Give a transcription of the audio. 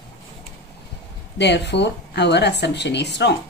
Therefore, our assumption is wrong.